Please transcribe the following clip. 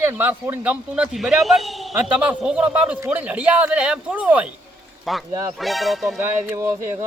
માર છોડીને ગમતું નથી, બરાબર? અને તમારો છોકરો બાપડું છોડીને લડી આવે છે, એમ થોડું હોય. એટલે આ છોકરો તો ગાય જેવો છે.